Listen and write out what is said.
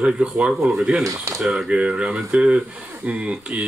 Hay que jugar con lo que tienes, o sea que realmente y